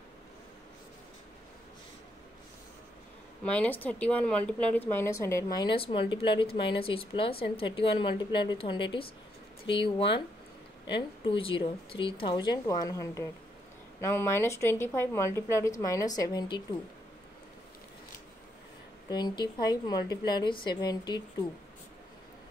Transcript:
Minus 31 multiplied with minus 100, minus multiplied with minus is plus, and 31 multiplied with 100 is 3 1 and 2 0, 3100. Now minus 25 multiplied with minus 72. 25 multiplied with 72.